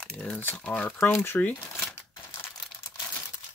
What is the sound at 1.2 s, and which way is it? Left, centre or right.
Speech, left.